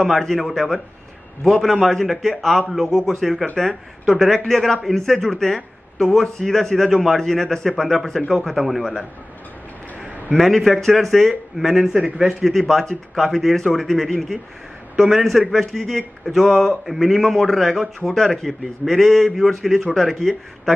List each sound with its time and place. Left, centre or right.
0.4 s a man's voice: centre
10.3 s a man's voice: centre
11.7 s speech: centre
12.4 s a man's voice: centre